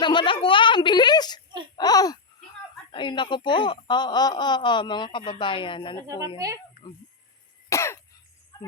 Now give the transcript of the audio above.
Naman ako ah, ang bilis. Oh. Ay, nako po. Oo, mga kababayan. Ano po yan?